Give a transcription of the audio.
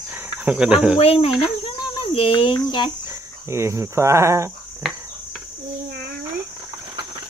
Không có được. Không quen này nó ghiền vậy. Ghiền phá. Ghiền à.